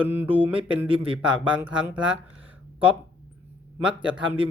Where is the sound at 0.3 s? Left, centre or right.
Right.